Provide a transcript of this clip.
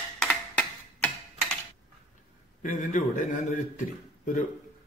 പിന്നെ ഇതിന്റെ കൂടെ ഞാനൊരു ഇത്തിരി ഒരു